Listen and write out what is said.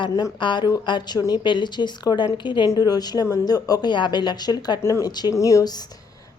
కారణం ఆరు అర్జుని పెళ్లి చేసుకోవడానికి 2 రోజుల ముందు ఒక 50 లక్షలు కట్నం ఇచ్చే న్యూస్.